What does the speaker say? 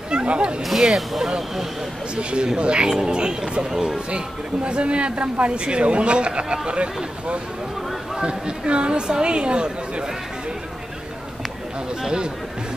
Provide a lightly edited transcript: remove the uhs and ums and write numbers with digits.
Tiempo, no los puntos. Sí. No se me da tan parecido. Segundo. Correcto, por favor. No, no sabía. Ah, no sabía.